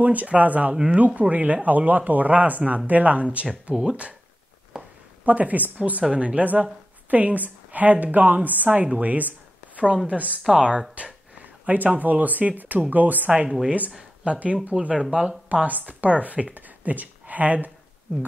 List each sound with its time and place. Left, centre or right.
0.0 s speech: right
4.7 s a sound: centre
5.2 s a woman's voice: right
9.8 s a woman's voice: right
13.3 s speech: right
15.0 s speech: centre
15.6 s speech: right
16.5 s a sound: right